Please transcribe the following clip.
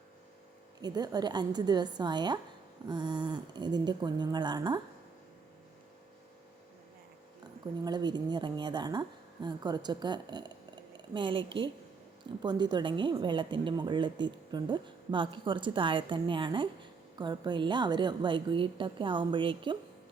ഇത് ഒരു 5 ദിവസമായ ഇതിന്റെ കുഞ്ഞുങ്ങളാണ്. കുഞ്ഞുങ്ങൾ വിരിഞ്ഞിറങ്ങിയതാണ്. കുറച്ചൊക്കെ മേലേക്ക് പൊന്തി തുടങ്ങി വെള്ളത്തിന്റെ മുകളിലെത്തിയിട്ടുണ്ട്. ബാക്കി കുറച്ച് താഴെ തന്നെയാണ്. കുഴപ്പമില്ല, അവർ വൈകിട്ടൊക്കെ ആകുമ്പോഴേക്കും.